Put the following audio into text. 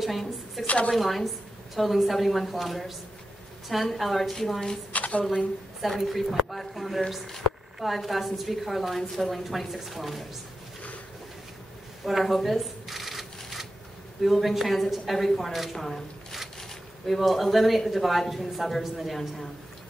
Trains, 6 subway lines totaling 71 kilometers, 10 LRT lines totaling 73.5 kilometers, 5 bus and streetcar lines totaling 26 kilometers. What our hope is, we will bring transit to every corner of Toronto. We will eliminate the divide between the suburbs and the downtown.